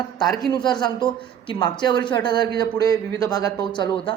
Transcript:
तारखेनुसार सांगतो की मागच्या वर्षी 18 तारखेच्या पुढे विविध भागात पाऊस चालू होता.